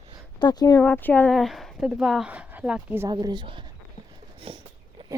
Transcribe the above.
Taki miał babci, ale te dwa laki zagryzły.